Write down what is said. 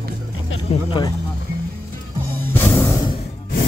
Ok.